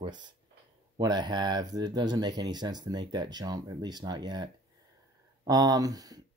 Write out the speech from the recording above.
With what I have. It doesn't make any sense to make that jump, at least not yet.